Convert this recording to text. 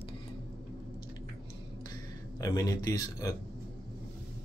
Amenities at.